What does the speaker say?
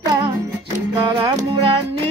Chinkaramurani.